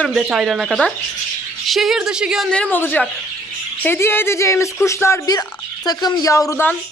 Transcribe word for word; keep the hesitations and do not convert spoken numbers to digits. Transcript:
Detaylarına kadar. Şehir dışı gönderim olacak. Hediye edeceğimiz kuşlar bir takım yavrudan.